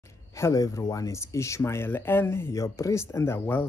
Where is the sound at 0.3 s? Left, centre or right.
Centre.